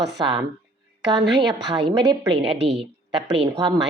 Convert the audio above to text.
ข้อ 3 การให้อภัยไม่ได้เปลี่ยนอดีต แต่เปลี่ยนความหมาย